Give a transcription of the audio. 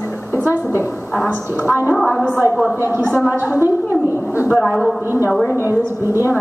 It's nice that they asked you. I know. I was like, well, thank you so much for thinking of me. But I will be nowhere near this BDMS.